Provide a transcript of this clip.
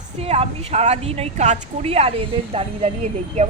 আমি সারাদিন ওই কাজ করি আর এদের দাঁড়িয়ে দাঁড়িয়ে দেখি।